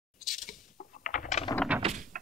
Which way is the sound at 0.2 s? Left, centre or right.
Left.